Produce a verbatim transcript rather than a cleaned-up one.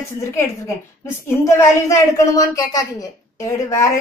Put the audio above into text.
செஞ்சிருக்கேன், எடுத்திருக்கேன். மிஸ் இந்த வேல்யூ தான் எடுக்கணுமான்னு கேட்காதீங்க, எடு வேற.